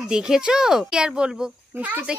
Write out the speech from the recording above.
দেখেছো কি আর বলবো, মিষ্টুতে।